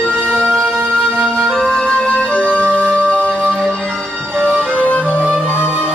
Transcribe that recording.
(no speech)